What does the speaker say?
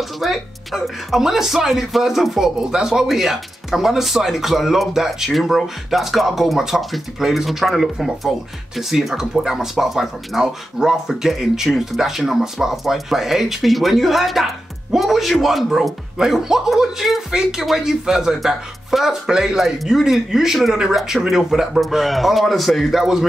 To say? I'm gonna sign it first and foremost. That's why we're here. I'm gonna sign it because I love that tune, bro. That's gotta go my top 50 playlist. I'm trying to look for my phone to see if I can put down my Spotify from now. Raw forgetting tunes to dashing on my Spotify. Like, HP, when you heard that, what was you on, bro? Like, what was you thinking when you first heard that? First play, like, you should have done a reaction video for that, bro. Bruh. All I wanna say, that was me.